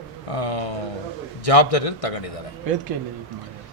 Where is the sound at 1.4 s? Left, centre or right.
Left.